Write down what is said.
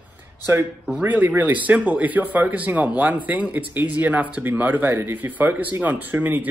So really, really simple. If you're focusing on one thing, it's easy enough to be motivated. If you're focusing on too many